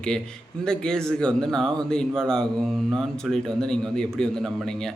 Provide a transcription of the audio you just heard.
இந்த கேஸுக்கு வந்து நான் வந்து இன்வால்வ் ஆகணும்னு சொல்லிட்டு வந்து நீங்கள் வந்து எப்படி வந்து நம்பினீங்க?